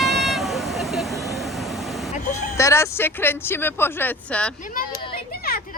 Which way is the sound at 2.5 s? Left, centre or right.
Centre.